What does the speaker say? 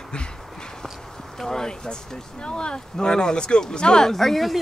The lights. Noah. No, no, let's go. Let's go. Noah, are you going to be